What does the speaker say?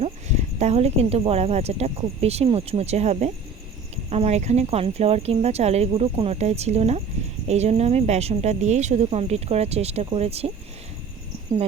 তাহলে কিন্তু বড়া ভাজাটা খুব বেশি মুচমুচে হবে। আমার এখানে কর্নফ্লাওয়ার কিংবা চালের গুঁড়ো কোনোটাই ছিল না, এই জন্য আমি বেসনটা দিয়েই শুধু কমপ্লিট করার চেষ্টা করেছি।